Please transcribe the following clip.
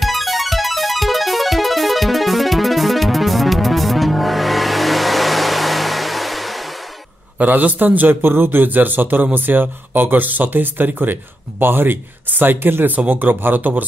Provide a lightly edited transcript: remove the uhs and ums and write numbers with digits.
ରାଜସ୍ଥାନ ଜୟପୁରରୁ 2017 ମସିହା ଅଗଷ୍ଟ 27 ତାରିଖରେ ବାହାରି ସାଇକେଲରେ ସମଗ୍ର ଭାରତବର୍ଷ।